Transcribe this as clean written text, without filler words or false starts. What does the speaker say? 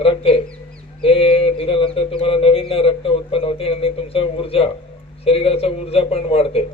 रक्त आहे ते दिल्यानंतर तुम्हाला नवीन रक्त उत्पन्न होते आणि तुमचं ऊर्जा, शरीराचं ऊर्जा पण वाढते.